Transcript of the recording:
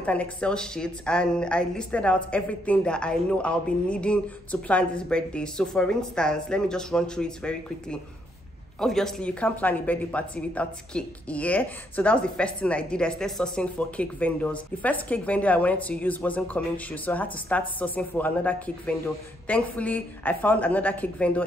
An Excel sheet, and I listed out everything that I know I'll be needing to plan this birthday. So for instance, let me just run through it very quickly. Obviously, you can't plan a birthday party without cake, yeah? So that was the first thing I did. I started sourcing for cake vendors. The first cake vendor I wanted to use wasn't coming through, so I had to start sourcing for another cake vendor. Thankfully, I found another cake vendor.